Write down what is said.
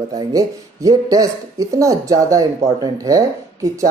बताएंगे। ये टेस्ट इतना ज़्यादा इम्पॉर्टेंट है कि